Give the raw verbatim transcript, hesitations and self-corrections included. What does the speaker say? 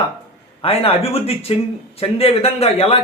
ఆయన అభివృద్ధి చెందే విధంగా ఎలా.